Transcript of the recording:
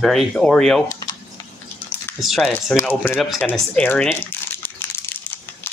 Berry Oreo. Let's try this. I'm gonna open it up. It's got nice air in it.